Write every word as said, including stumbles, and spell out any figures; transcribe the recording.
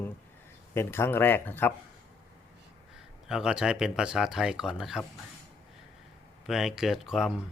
เป็นครั้งแรกนะครับ แล้วก็ใช้เป็นภาษาไทยก่อนนะครับ เพื่อให้เกิดความ